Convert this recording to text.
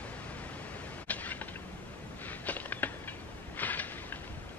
(no speech)